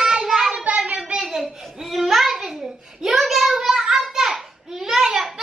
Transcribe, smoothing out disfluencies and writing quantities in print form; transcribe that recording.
It's not about your business. This is my business. You get out there. Not your